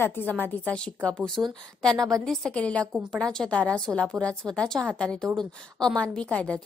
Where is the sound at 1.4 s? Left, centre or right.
Right.